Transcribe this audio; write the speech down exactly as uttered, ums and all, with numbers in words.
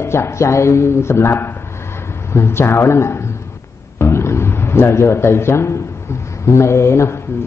ចាត់ចែងសម្រាប់ចោលហ្នឹង ដល់យកទៅអញ្ចឹងមេនោះ។